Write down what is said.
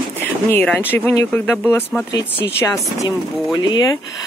Мне и раньше его некогда было смотреть, сейчас тем более.